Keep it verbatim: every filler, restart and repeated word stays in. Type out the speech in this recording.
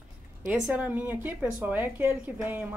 Esse araminho aqui, pessoal, é aquele que vem uma